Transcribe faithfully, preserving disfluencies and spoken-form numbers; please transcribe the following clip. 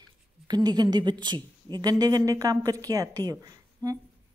गंदी गंदी बच्ची, ये गंदे गंदे काम करके आती हो हैं।